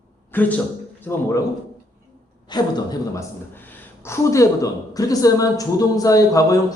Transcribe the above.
그렇죠. 제가 뭐라고? Have done, have done 맞습니다. Could have done. 그렇게 써야만 조동사의 과거형.